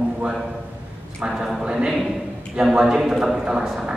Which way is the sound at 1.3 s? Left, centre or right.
Centre.